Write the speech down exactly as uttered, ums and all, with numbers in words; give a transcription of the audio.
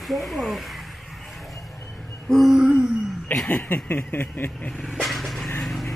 Come on.